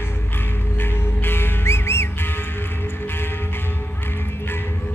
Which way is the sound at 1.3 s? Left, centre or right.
Left.